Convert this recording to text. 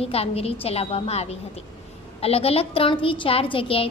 કામગીરી ચલાવવામાં આવી હતી. અલગ અલગ 3થી 4 જગ્યાએ.